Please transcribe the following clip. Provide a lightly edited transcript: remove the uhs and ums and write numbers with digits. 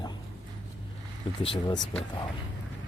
2025.